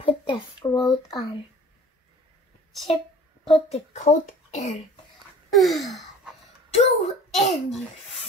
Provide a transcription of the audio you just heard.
Put the throat on. Chip, put the coat in. Ugh. Go in, you.